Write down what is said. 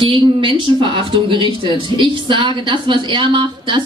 Gegen Menschenverachtung gerichtet. Ich sage, das, was er macht, das